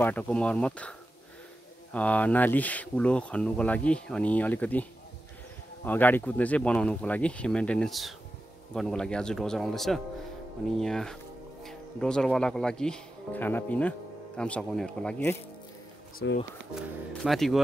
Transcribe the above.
बाटोको मर्मत, नाली कुलो खन्नुको लागि अनि अलिकति गाडी कुद्ने चाहिँ बनाउनुको लागि, मेन्टेनेन्स गर्नुको लागि आज डोजर आउँदैछ। अनि यहाँ डोजरवालाको लागि खानापिना, काम सघाउनेहरूको लागि है। सो माथि गएर।